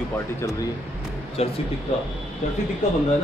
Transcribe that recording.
Party चल रही है। चरसी टिक्का, चरसी टिक्का बन रहा है ना।